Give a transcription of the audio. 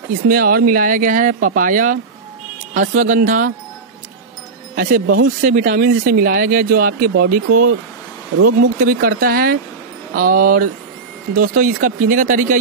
इसमें और मिलाया गया है पपाया, अश्वगंधा, ऐसे बहुत से विटामिन इसमें मिलाया गया जो आपके बॉडी को रोग मुक्त भी करता है। और दोस्तों इसका पीने का तरीका।